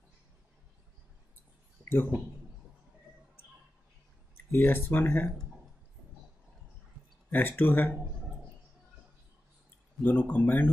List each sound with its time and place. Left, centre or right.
1.9 s speech: left
4.5 s speech: left
7.2 s speech: left
10.0 s speech: left